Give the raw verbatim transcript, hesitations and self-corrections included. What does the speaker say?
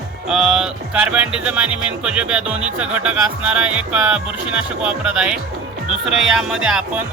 कार्बॅन्डिझम आणि मेनकोजेब या दोन्हीचं घटक असणारा एक अ, बुरशीनाशक वापरत आहे. दुसरं यामध्ये आपण.